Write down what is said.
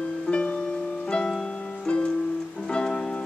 (no speech)